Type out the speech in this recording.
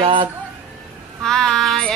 Vlog. Hi!